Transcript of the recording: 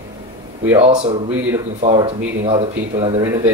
We are also really looking forward to meeting all the people and their innovative.